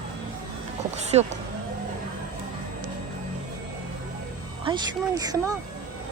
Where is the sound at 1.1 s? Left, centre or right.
Centre.